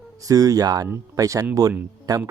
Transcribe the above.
ซือหยานไปชั้นบนนำ